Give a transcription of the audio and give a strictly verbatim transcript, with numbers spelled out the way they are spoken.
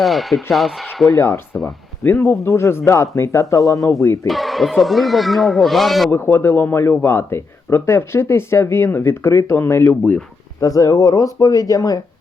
Під час школярства. Він був дуже здатний та талановитий, особливо в нього гарно виходило малювати, проте вчитися він відкрито не любив. Та за його розповідями,